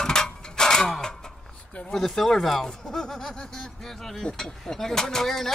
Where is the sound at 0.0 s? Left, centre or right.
Centre.